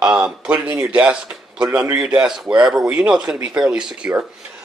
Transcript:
Put it in your desk, put it under your desk, wherever, where you know it's going to be fairly secure.